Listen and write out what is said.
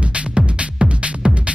(no speech)